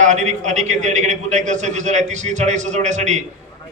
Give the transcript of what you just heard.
अनिकेत या ठिकाणी पुन्हा एकदा सज्ज झालाय तिसरी चढाई सजवण्यासाठी.